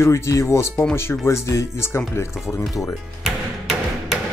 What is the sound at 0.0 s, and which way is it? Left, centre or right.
Speech, left.